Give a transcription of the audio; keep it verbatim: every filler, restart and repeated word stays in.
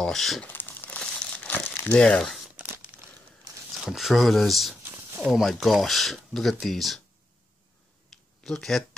Gosh. There. The controllers. Oh my gosh. Look at these. Look at